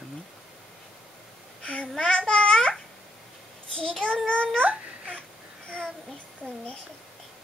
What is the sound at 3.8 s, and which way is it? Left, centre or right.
Speech, left.